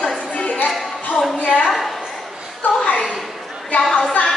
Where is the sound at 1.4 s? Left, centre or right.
Left.